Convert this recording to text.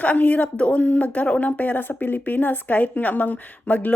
Ang hirap doon magkaroon ng pera sa Pilipinas kahit nga mag.